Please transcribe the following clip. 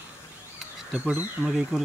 ഇഷ്ടപ്പെടും. നമ്മൾ കേക്ക്.